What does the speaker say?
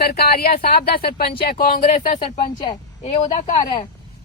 سرکاریا صاحب دا سرپنچ ہے، کانگریس دا سرپنچ ہے، ایہہ اوہدا گھر ہے۔